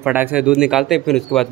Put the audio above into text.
फटाक से दूध निकालते हैं, फिर उसके बाद।